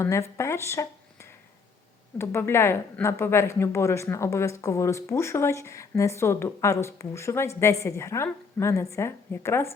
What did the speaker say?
Не вперше. Добавляю на поверхню борошна обов'язково розпушувач, не соду, а розпушувач, 10 грам. У мене це якраз.